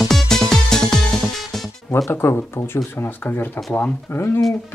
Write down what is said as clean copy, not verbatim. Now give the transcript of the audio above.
Вот такой вот получился у нас конвертоплан. Ну,